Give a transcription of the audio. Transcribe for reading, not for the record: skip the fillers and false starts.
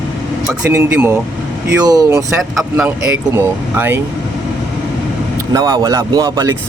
Pag sinindi mo, yung setup ng eco mo ay nawawala, bumabalik.